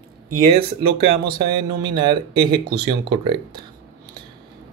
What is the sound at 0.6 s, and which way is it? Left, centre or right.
Speech, right.